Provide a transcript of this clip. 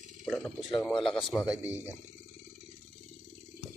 Wala na po silang mga lakas mga kaibigan.